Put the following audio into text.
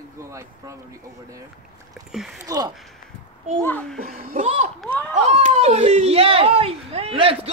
Go like probably over there. Oh! Oh! Yeah! Let's go!